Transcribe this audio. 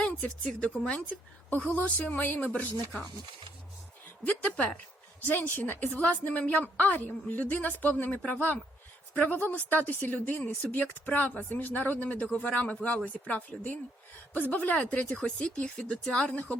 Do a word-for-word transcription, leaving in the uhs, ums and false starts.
Цих документів оголошую моїми боржниками. Відтепер женщина із власним ім'ям Аріум, людина з повними правами, в правовому статусі людини, суб'єкт права за міжнародними договорами в галузі прав людини, позбавляє третіх осіб їх фідуціарних.